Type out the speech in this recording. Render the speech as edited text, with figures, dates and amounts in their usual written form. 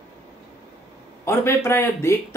और मैं प्राय देखता।